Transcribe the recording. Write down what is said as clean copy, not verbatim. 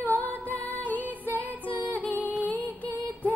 を大切に生きて。